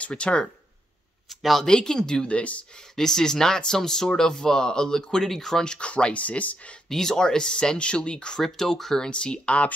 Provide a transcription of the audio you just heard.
Return. Now, they can do this. This is not some sort of a liquidity crunch crisis. These are essentially cryptocurrency options.